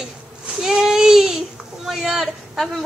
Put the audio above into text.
Yay! Oh my god, I've been